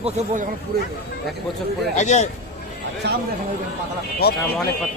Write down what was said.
বছর বয়স এখন পুরো। এক বছর পরে। এই যে চাম দেখেন, ওই দেখেন পাতলা। চাম অনেক পাতলা।